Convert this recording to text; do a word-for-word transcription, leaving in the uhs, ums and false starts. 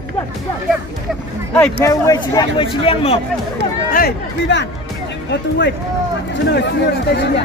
Ai, pe wei chiliang wei chiliang mo. Ai, pi ban. Ko tu wei. Chino chino tai chiliang.